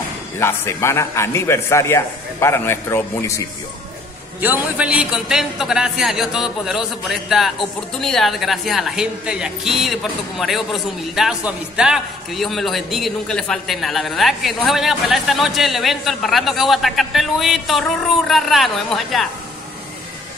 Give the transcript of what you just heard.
La semana aniversaria para nuestro municipio. Yo muy feliz y contento, gracias a Dios Todopoderoso por esta oportunidad, gracias a la gente de aquí, de Puerto Cumarebo, por su humildad, su amistad, que Dios me los bendiga y nunca le falte nada. La verdad que no se vayan a pelar esta noche el evento, el parrando que va a atacar Teluito, rurru, ra, ra, nos vemos allá.